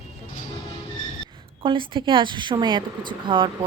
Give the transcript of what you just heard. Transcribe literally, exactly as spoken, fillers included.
College থেকে আসার সময় এত কিছু খাওয়ার পর।